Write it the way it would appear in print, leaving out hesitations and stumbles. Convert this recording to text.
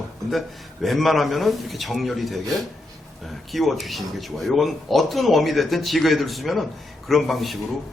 근데 웬만하면은 이렇게 정렬이 되게 끼워 주시는 게 좋아요. 이건 어떤 웜이 됐든 지그헤드를 쓰면은 그런 방식으로.